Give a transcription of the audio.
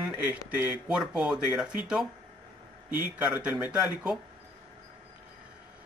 Cuerpo de grafito y carretel metálico.